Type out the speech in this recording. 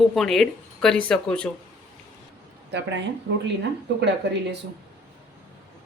પણ એડ કરી શકો છો. તો આપણે અહીંયા રોટલીના ટુકડા કરી લેશું.